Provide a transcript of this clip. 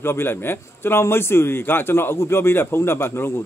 ပြောပြလိုက်မယ်။ကျွန်တော်မိတ်ဆွေတွေကကျွန်တော်အခုပြောပေးတဲ့ဖုန်းနံပါတ်နှလုံးကို